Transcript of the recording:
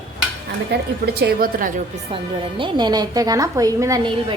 అందుకని ఇప్పుడు చేయబోతున్నా, చూపిస్తాను చూడండి. నేనైతే కన్నా పొయ్యి మీద నీళ్ళు.